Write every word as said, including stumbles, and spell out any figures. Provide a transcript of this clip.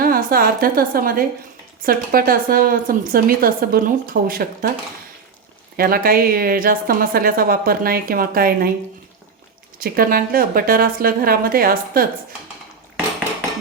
असं अर्ध्या तासामध्ये चटपट असं चमचमीत असं बनवून खाऊ शकता. याला काही जास्त मसाल्याचा वापर नाही किंवा काय नाही. चिकन आणलं, बटर असलं घरामध्ये असतंच.